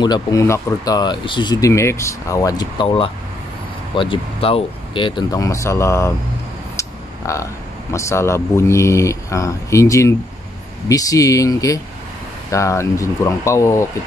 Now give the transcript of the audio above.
Pengguna-pengguna kereta Isuzu D-Max wajib tahulah, wajib tahu, okey, tentang masalah bunyi enjin bising, okey, dan enjin kurang power.